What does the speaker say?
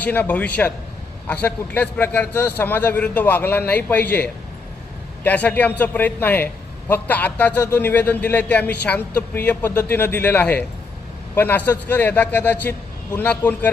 ना भविष्यात असं कुठल्याच प्रकारचं समाजाविरुद्ध वागला नाही पाहिजे, त्यासाठी आमचा प्रयत्न आहे. फक्त आताचा जो निवेदन दिलं आहे ते आम्ही शांतप्रिय पद्धतीनं दिलेलं आहे, पण असंच कर यदा कदाचित पुन्हा कोण कर.